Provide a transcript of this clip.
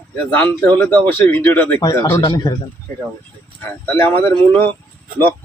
এটা জানতে হলে তো অবশ্যই ভিডিওটা দেখতে হবে। আরো ডানে ফেলে দেন। সেটা অবশ্যই। হ্যাঁ, তাহলে আমাদের মূল লক্ষ্য।